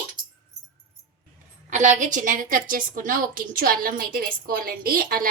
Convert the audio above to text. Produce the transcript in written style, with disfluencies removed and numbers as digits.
అలాగే చిన్నగా కట్ చేసుకున్న ఒక ఇంచు అల్లం అయితే వేసుకోవాలండి.